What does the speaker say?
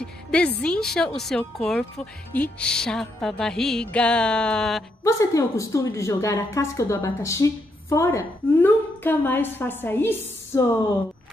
Desincha o seu corpo e chapa a barriga. Você tem o costume de jogar a casca do abacaxi fora? Nunca mais faça isso!